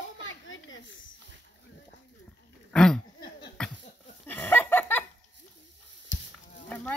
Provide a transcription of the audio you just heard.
Oh my goodness. I'm